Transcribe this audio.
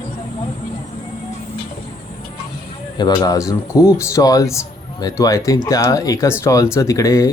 हे बघा, अजून खूप स्टॉल्स. म्हणजे तो I think त्या एका स्टॉलचं तिकडे.